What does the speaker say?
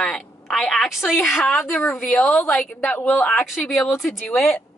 I actually have the reveal, like, that we'll actually be able to do it.